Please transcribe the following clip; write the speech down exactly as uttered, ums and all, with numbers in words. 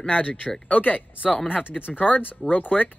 Magic trick. Okay, so I'm gonna have to get some cards real quick.